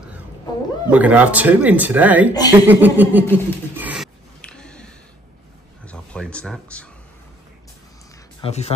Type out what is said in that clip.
We're going to have two in today. There's our plain snacks. How have you found?